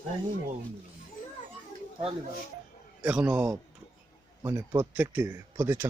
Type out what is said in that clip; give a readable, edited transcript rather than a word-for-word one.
এখনো মানে প্রত্যেকটি প্রতিষ্ঠান।